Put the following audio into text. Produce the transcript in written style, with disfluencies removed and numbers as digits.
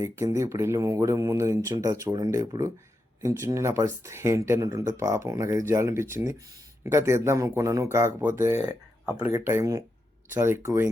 ఎక్కింది. ఇప్పుడు వెళ్ళి మొగుడు ముందు నించుంటారు చూడండి. ఇప్పుడు నించుని నా పరిస్థితి ఏంటి అని ఉంటుంది. పాపం నాకైతే జాలి అనిపించింది. ఇంకా తీద్దాం అనుకున్నాను, కాకపోతే అప్పటికే టైము చాలా ఎక్కువైంది.